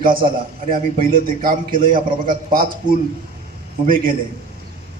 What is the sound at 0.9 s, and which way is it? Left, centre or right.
A man's voice, right.